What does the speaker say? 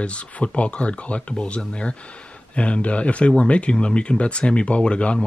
Football card collectibles in there. And if they were making them, you can bet Sammy Baugh would have gotten one.